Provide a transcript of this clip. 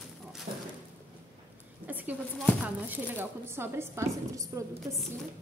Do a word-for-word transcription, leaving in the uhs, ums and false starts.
Ó. Essa aqui eu vou desmontar, não achei legal. Quando sobra espaço entre os produtos assim,